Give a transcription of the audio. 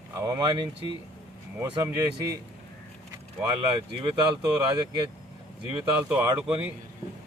అవమానించి, మోసం చేసి, వాళ్ళ జీవితాలతో, రాజకీయ జీవితాలతో ఆడుకొని.